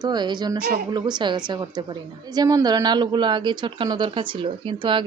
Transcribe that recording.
তো এই জন্য সবগুলো গুছায় গাছা করতে পারি না। যেমন ধরেন আলুগুলো আগে ছটকানো দরকার ছিল, কিন্তু আগে।